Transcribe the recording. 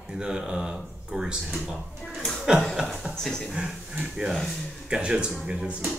你的国语是很棒。谢谢你。 Yeah，感谢主，感谢主。